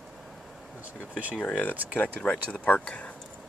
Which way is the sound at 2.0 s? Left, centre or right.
Left.